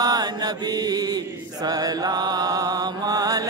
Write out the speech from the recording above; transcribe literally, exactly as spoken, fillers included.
नबी सलाम।